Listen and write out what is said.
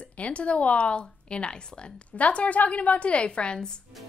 Into the wall in Iceland. That's what we're talking about today, friends.